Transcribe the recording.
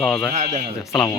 দেওয়া যায়। হ্যাঁ, দেখা যায়। আসসালামু।